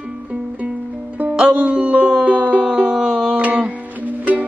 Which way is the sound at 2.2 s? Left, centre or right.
Right.